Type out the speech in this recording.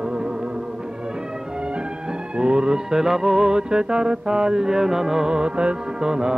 Pur se la voce tartaglia una nota è stonata.